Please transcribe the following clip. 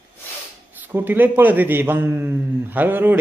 Scooty लय पळत येते मग हळू रोड.